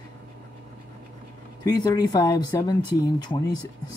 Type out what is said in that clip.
335, 17, 20.